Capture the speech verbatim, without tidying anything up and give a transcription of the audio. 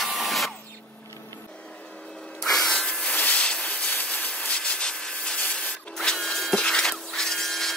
(no speech)